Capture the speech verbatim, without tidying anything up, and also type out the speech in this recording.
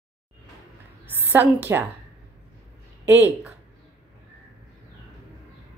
संख्या एक.